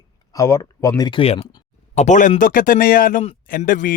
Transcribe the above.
അവർ വന്നിരിക്കുകയാണ്. അപ്പോൾ എന്തൊക്കെ തന്നെയാലും എന്റെ.